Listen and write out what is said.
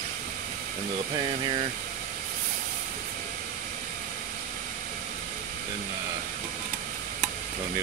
Into the pan here. Then don't need